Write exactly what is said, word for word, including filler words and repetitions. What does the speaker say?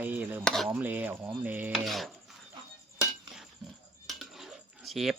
เริ่มหอมแล้วหอมแล้ว เชฟ